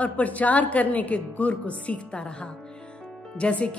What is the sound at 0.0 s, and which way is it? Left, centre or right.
A woman's voice, left.